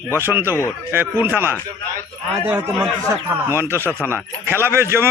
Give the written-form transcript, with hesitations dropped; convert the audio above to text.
বসন্তপুর। কোন থানা? আমাদের হচ্ছে মন্তেশ্বর থানা। মন্তেশ্বর থানা। খেলা বেশ জমে।